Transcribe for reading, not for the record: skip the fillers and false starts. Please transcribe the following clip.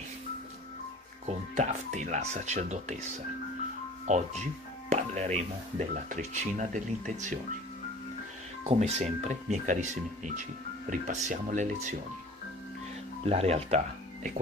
Con Tafti la sacerdotessa. Oggi parleremo della treccina delle intenzioni. Come sempre, miei carissimi amici, ripassiamo le lezioni. La realtà è